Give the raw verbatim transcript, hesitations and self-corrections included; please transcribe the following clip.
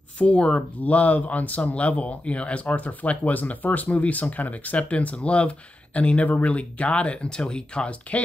for love on some level, you know, as Arthur Fleck was in the first movie, some kind of acceptance and love, and he never really got it until he caused chaos.